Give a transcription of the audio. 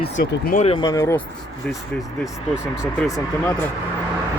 Місця тут море, в мене рост десь 173 см.